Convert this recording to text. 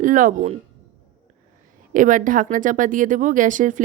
লবণ। এবার ঢাকনা চাপা দিয়ে দেবো। গ্যাসের।